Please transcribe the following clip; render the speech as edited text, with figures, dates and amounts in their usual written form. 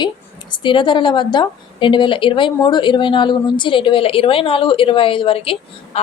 స్థిర ధరల వద్ద 2023-24 నుంచి 2024-25 వరకు.